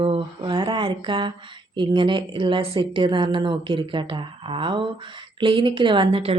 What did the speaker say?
വേറെ ആർക്കാ ഇങ്ങനെ ഉള്ള സെറ്റ് എന്ന് പറഞ്ഞാൽ നോക്കിയിരിക്കട്ടാ. ആ ക്ലിനിക്കിൽ വന്നിട്ടുള്ള.